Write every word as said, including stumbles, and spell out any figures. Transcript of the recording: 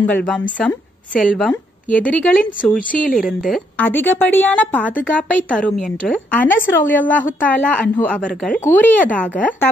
உங்கள் வம்சம், செல்வம், எதிரிகளின் சூழ்ச்சியிலிருந்து அதிகப்படியான பாதுகாப்பை தரும் என்று அனஸ் ரலியல்லாஹு தஆலா அன்ஹு அவர்கள் கூறியதாக.